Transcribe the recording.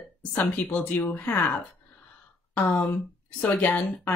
some people do have. So again,